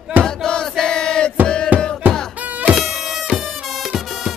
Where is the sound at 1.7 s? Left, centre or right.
Right.